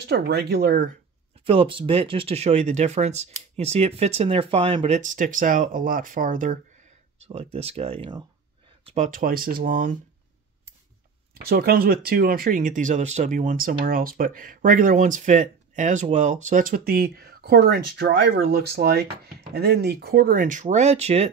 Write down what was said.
Just a regular Phillips bit, just to show you the difference. You can see it fits in there fine, but it sticks out a lot farther. So like this guy, you know, it's about twice as long. So it comes with two. I'm sure you can get these other stubby ones somewhere else, but regular ones fit as well. So that's what the 1/4 inch driver looks like. And then the 1/4 inch ratchet.